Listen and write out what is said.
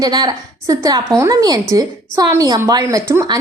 சித்ரா பௌர்ணமி அன்று சுவாமி அம்பாள் மற்றும்